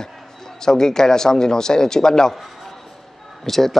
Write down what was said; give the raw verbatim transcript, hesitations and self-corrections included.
Sau khi cài đặt xong thì nó sẽ chữ bắt đầu. Mình sẽ.